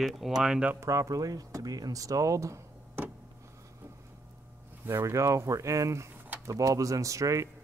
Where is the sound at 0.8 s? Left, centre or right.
Right.